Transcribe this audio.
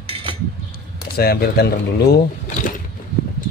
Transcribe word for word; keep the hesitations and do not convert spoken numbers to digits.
Saya ambil tender dulu.